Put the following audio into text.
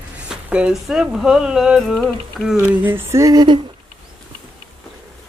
कैसे भला रोकूं इसे।